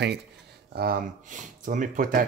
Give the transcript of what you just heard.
Paint. So let me put that